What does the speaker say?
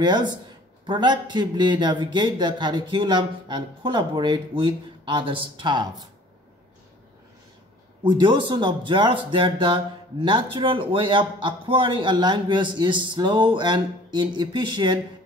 Productively navigate the curriculum and collaborate with other staff. Widdowson observes that the natural way of acquiring a language is slow and inefficient.